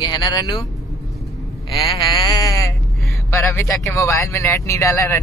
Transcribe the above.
है ना रनु? है, पर अभी तक के मोबाइल में नेट नहीं डाला।